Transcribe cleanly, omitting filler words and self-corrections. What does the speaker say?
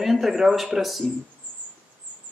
Graus para cima.